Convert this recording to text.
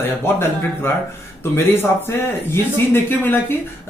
बहुत talented crowd. तो मेरे हिसाब से ये सीन देख के मिला कि।